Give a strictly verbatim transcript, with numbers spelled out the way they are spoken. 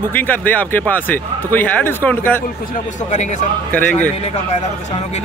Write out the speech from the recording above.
Booking कर दे आपके पास से तो कोई है डिस्काउंट का? बिल्कुल, कुछ ना कुछ तो करेंगे सर। करेंगे। मेले का फायदा तो किसानों के।